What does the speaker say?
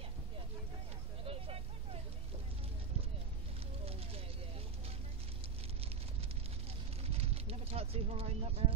Never thought I'd see her riding that mare.